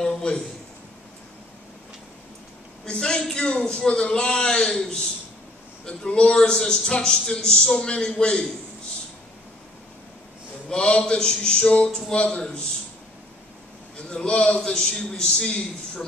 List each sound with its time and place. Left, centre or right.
0.0 s a sound: centre
2.8 s a man's voice: centre
10.7 s a man's voice: centre
14.1 s a man's voice: centre